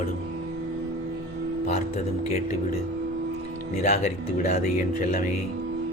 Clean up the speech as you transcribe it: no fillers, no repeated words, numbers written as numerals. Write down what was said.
பார்த்ததும் கேட்டுவிடு, நிராகரித்து விடாதே என் செல்லமே.